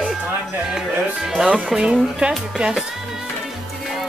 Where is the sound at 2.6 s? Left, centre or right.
Right.